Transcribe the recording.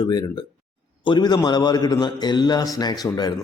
പേരുണ്ട്. ഒരുവിധം മലബാറിൽ കിട്ടുന്ന എല്ലാ സ്നാക്സും ഉണ്ടായിരുന്നു.